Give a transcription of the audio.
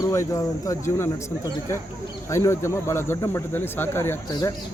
ಗೌರವಯುತವಾದಂಥ ಜೀವನ ನಡೆಸೋಂಥದ್ದಕ್ಕೆ ಹೈನೋದ್ಯಮ ಭಾಳ ದೊಡ್ಡ ಮಟ್ಟದಲ್ಲಿ ಸಹಕಾರಿಯಾಗ್ತಾಯಿದೆ.